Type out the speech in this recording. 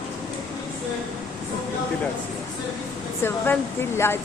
Вентиляція. Це вентиляція.